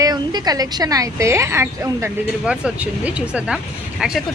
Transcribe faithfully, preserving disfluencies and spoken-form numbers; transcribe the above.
ఉంది కలెక్షన్ అయితే. యాక్చ- ఉందండి, ఇది రివర్స్ వచ్చింది, చూసేద్దాం. యాక్చువల్.